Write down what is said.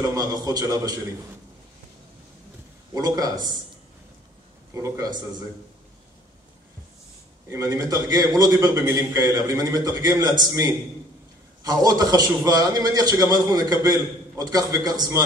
המערכות של אבא שלי. הוא לא כעס. הוא לא כעס על זה. אם אני מתרגם, הוא לא דיבר במילים כאלה, אבל אם אני מתרגם לעצמי, האות החשובה, אני מניח שגם אנחנו נקבל עוד כך וכך זמן.